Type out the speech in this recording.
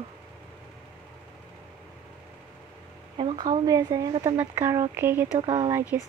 Emang kamu biasanya ke tempat karaoke gitu kalau lagi